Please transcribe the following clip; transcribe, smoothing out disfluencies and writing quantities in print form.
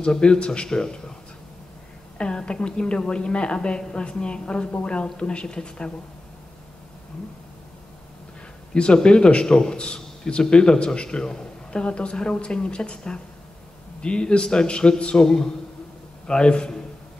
Unser Bild zerstört wird. Tak mu tím dovolíme, aby vlastně rozboural tu naši představu. Dieser Bildersturz, diese Bilderzerstörung, Tohleto zhroucení představ, die ist ein Schritt zum Reifen.